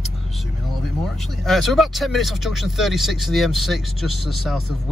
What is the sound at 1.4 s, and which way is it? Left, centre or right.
Speech, centre.